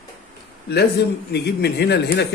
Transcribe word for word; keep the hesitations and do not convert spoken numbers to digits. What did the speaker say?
لازم نجيب من هنا لهنا.